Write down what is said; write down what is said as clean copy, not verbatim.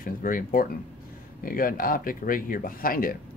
Is very important. You got an optic right here behind it.